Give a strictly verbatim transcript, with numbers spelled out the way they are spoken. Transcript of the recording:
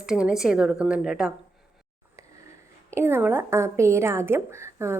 ഇങ്ങനെ ചെയ്ത് കൊടുക്കുന്നുണ്ട് കേട്ടോ. ഇനി നമ്മൾ പേരാദ്യം.